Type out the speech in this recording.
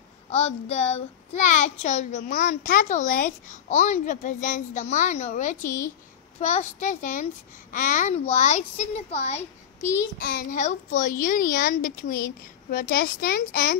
Of the flag shows Roman Catholics, orange represents the minority Protestants, and white signifies peace and hope for union between Protestants and